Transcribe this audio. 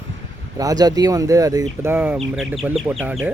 ராஜாத்தியும் வந்து அது இப்போ தான் 2 பல்லு போட்ட ஆடு.